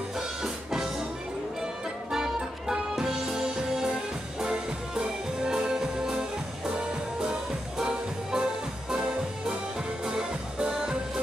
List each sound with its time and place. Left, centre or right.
0.4 s music: centre
2.1 s music: centre
7.8 s music: centre